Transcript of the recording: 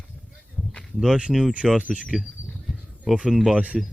Дачні участочки в Офенбасі.